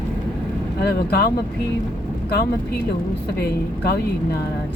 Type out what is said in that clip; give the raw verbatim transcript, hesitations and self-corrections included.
အဲ့လိုခေါင်းမဖြီးခေါင်းမဖြီးလို့ဆံပင်ခေါင်းရည်နာတာ။